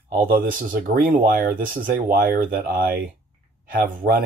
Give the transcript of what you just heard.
Although this is a green wire, this is a wire that I have running.